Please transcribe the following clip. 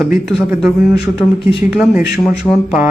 বৃত্তচাপের দৈর্ঘ্য নির্ণয়ের সূত্র আমরা কি শিখলাম? এক্স সমান সমান পাই।